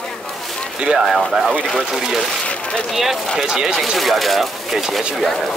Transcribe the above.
你欲爱哦？来，阿伟，你过来处理的。摕钱的先手举起来哦，摕钱的手举起来。